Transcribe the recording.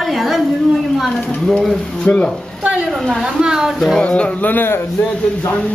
लने, ले चाहिँ जान।